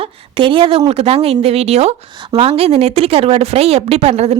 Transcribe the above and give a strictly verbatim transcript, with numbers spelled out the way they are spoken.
தெரியாதவங்களுக்கு தாங்க இந்த வீடியோ. வாங்க, இந்த நெத்திலி கருவாடு ஃப்ரை எப்படி பண்ணுறதுன்னு.